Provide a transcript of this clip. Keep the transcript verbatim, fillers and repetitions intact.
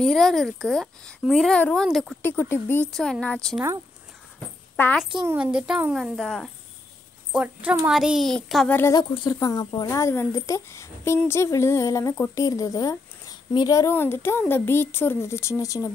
Mirror இருக்குது. மிரரும் அந்த குட்டி குட்டி பீட்ஸும் என்னாச்சுன்னா, பேக்கிங் வந்துட்டு அவங்க அந்த ஒட்டுற மாதிரி கவரில் தான் கொடுத்துருப்பாங்க போல். அது வந்துட்டு பிஞ்சு விழு எல்லாமே கொட்டி இருந்தது. மிரரும் வந்துட்டு அந்த பீட்ஸும் இருந்தது, சின்ன சின்ன.